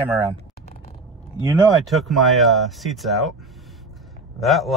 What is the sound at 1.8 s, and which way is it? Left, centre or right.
Speech, centre.